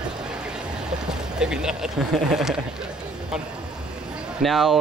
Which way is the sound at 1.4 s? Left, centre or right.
Centre.